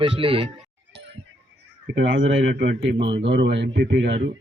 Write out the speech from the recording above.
Especially ఇక్కడ హాజరైనటువంటి మా గౌరవ ఎంపీపీ గారు.